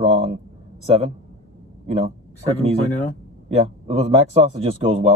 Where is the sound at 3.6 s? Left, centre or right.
Right.